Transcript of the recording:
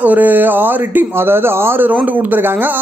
ஒரு 6 டீம், அதாவது 6 ரவுண்டு கொடுத்துருக்காங்க.